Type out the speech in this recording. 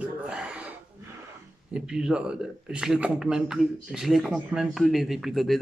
Épisodes, je les compte même plus. Je les compte même plus les épisodes.